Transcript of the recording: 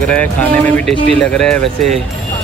रहा है, खाने में भी टेस्टी लग रहा है। वैसे।